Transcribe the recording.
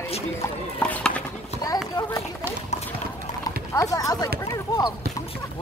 You got his girlfriend, you think? I was like, bring her the ball.